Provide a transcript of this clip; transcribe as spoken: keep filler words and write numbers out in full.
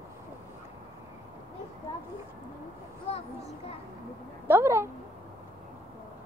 Dobre.